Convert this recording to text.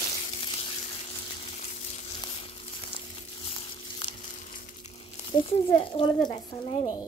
This is one of the best slime I made.